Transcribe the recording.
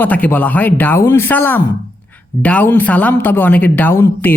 তাকে বলা হয় ডাউন সালাম, ডাউন সালাম। তবে অনেকে ডাউন তে।